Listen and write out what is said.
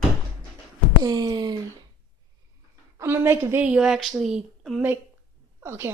And I'm gonna make a video actually. Okay,